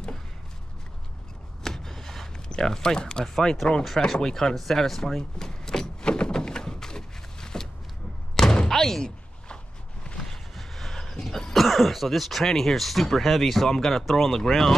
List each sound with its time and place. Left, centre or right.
1.6 s a sound: centre
3.3 s speech: centre
4.0 s power windows: centre
8.4 s thunk: centre
10.0 s throat clearing: centre